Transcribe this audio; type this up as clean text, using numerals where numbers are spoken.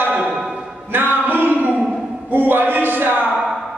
Na Mungu huwalisha.